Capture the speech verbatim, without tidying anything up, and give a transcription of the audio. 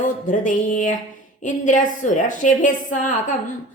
ധൃതൈ ഇന്ദ്രഃ സുരർഷിഭിः സാകം.